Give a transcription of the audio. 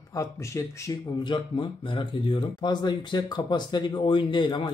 60-70'i bulacak mı merak ediyorum. Fazla yüksek kapasiteli bir oyun değil ama.